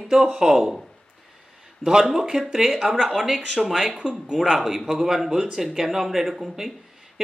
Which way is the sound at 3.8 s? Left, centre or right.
Right.